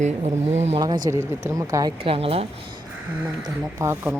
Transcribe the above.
ஒரு 3 மிளகா செடி இருக்குது. திரும்ப காய்க்கிறாங்களா என்னன்னு தெரியல, பார்க்கணும்.